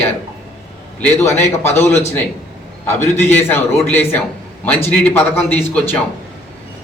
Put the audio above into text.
లేదు, అనేక పదవులు వచ్చినాయి, అభివృద్ధి చేశాం, రోడ్లు వేసాం, మంచినీటి పథకం తీసుకొచ్చాం.